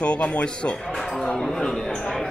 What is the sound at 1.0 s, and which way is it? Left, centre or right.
A man's voice, centre.